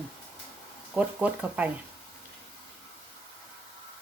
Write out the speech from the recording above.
กดๆ เข้าไป